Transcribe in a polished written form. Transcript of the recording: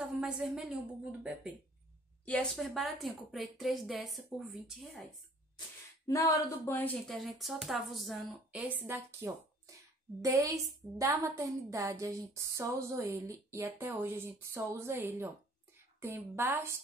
Tava mais vermelhinho o bumbum do bebê. E é super baratinho, eu comprei 3 dessas por R$ 20. Na hora do banho, gente, a gente só tava usando esse daqui, ó. Desde a maternidade a gente só usou ele e até hoje a gente só usa ele, ó. Tem bastante.